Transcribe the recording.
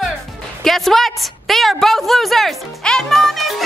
Guess what? They are both losers! And Mom is the